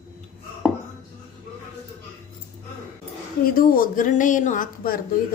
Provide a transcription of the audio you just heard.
ಇದು ಒಗ್ಗರಣೆ ಏನು ಹಾಕಬಾರ್ದು. ಇದು.